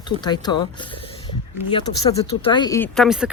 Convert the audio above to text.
Tutaj to. Ja to wsadzę tutaj i tam jest taka